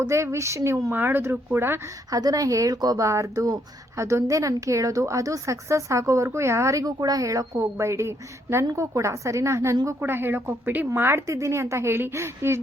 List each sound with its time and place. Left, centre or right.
0.1 s speech: right
2.0 s speech: right